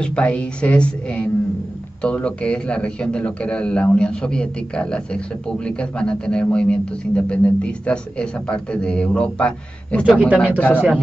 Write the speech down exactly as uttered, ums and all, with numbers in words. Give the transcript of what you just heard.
Países en todo lo que es la región de lo que era la Unión Soviética, las exrepúblicas van a tener movimientos independentistas, esa parte de Europa mucho está muy marcada, social.